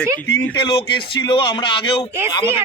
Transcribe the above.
তিনটে লোক এসছিল, আমরা আগেও আমাদের।